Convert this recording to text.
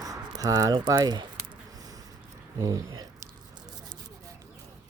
ผ่าลงไป นี่